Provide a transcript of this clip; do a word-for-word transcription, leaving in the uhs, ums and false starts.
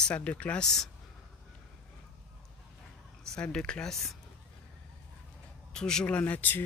Salle de classe. Salle de classe. Toujours la nature.